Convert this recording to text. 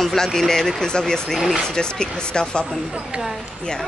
Vlogging there because obviously we need to just pick the stuff up and go. Yeah.